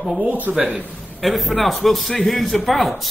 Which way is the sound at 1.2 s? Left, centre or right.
Centre.